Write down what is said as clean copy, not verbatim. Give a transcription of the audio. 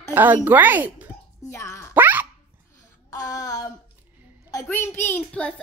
A grape? Yeah. What? A green bean plus